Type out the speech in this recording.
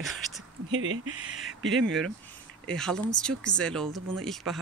Artık nereye bilemiyorum. Halımız çok güzel oldu. Bunu ilkbahar.